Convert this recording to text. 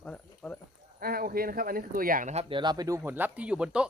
โอเคนะครับ อันนี้คือตัวอย่างนะครับ เดี๋ยวเราไปดูผลลัพธ์ที่อยู่บนโต๊ะ